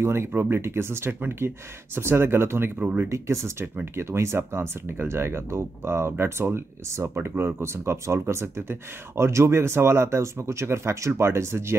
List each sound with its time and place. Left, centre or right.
0.0 s speech: right
2.8 s speech: right
3.1 s speech: right